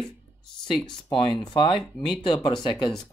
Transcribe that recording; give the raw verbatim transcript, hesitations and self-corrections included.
six point five meter per second.